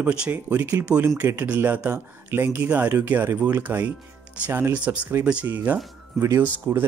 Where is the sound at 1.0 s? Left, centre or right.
Right.